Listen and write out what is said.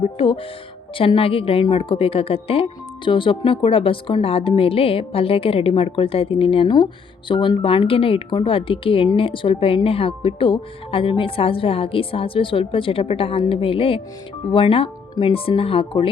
ಬಿಟ್ಟು ಚೆನ್ನಾಗಿ ಗ್ರೈಂಡ್ ಮಾಡ್ಕೋಬೇಕಾಗತ್ತೆ. ಸೊ ಸೊಪ್ಪನ್ನ ಕೂಡ ಬಸ್ಕೊಂಡು ಆದಮೇಲೆ ಪಲ್ಯಕ್ಕೆ ರೆಡಿ ಮಾಡ್ಕೊಳ್ತಾ ಇದ್ದೀನಿ ನಾನು. ಸೊ ಒಂದು ಬಾಣಗೆನ ಇಟ್ಕೊಂಡು ಅದಕ್ಕೆ ಸ್ವಲ್ಪ ಎಣ್ಣೆ ಹಾಕಿಬಿಟ್ಟು ಅದ್ರ ಮೇಲೆ ಸಾಸಿವೆ ಹಾಕಿ, ಸಾಸಿವೆ ಸ್ವಲ್ಪ ಚಟಪಟ ಅಂದಮೇಲೆ ಒಣ ಮೆಣಸನ್ನ ಹಾಕ್ಕೊಳ್ಳಿ.